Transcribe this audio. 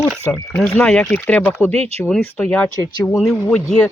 Не знаю, як їх треба ходити, чи вони стоячі, чи вони в воді.